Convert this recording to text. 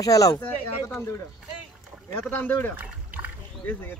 Allow. এত টান দে উড়া, এত টান দে উড়া।